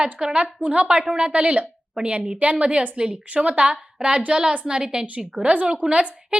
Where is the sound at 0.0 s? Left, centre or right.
Centre.